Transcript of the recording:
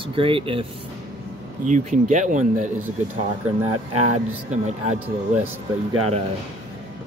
Great if you can get one that is a good talker, and that might add to the list, but you gotta.